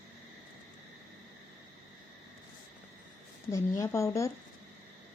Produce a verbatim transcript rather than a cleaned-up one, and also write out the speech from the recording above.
धनिया पाउडर।